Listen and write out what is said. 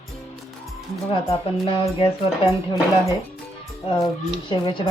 बघा, आता आपण गॅसवर पॅन ठेवलेला आहे. शेवग्याची.